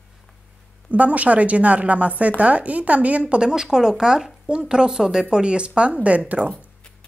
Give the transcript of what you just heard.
Vamos a rellenar la maceta y también podemos colocar un trozo de poliespán dentro.